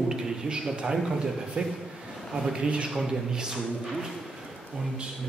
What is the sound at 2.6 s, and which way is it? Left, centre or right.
Speech, right.